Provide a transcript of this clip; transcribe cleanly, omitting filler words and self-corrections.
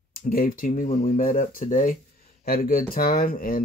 Gave to me when we met up today. Had a good time, and